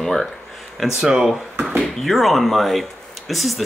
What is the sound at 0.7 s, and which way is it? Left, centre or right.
Speech, centre.